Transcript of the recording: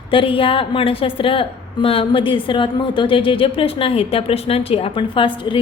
तर या मानसशास्त्र मधील सर्वात महत्त्वाचे जे जे प्रश्न आहेत त्या प्रश्नांची आपण फास्ट.